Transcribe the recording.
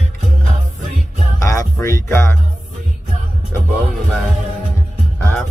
Africa. Africa. The bone man.